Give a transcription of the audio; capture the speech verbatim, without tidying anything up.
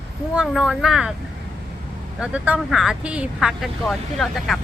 ง่วงนอนมาก เราจะต้องหาที่พักกันก่อนที่เราจะกลับ